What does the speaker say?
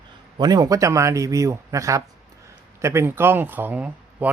วันนี้ผมก็จะมารีวิวนะครับ แต่เป็นกล้องของ